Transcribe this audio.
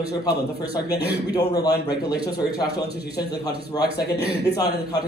Problem. The first argument, we don't rely on regulations or international institutions in the context of Iraq. Second, it's not in the context.